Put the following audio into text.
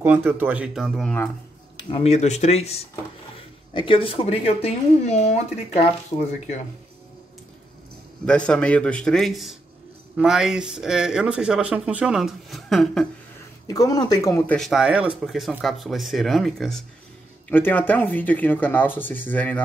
Enquanto eu estou ajeitando uma 623, é que eu descobri que eu tenho um monte de cápsulas aqui, ó, dessa 623, mas eu não sei se elas estão funcionando. E como não tem como testar elas, porque são cápsulas cerâmicas, eu tenho até um vídeo aqui no canal, se vocês quiserem dar